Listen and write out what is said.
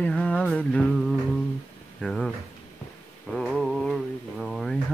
Hallelujah. Glory, glory.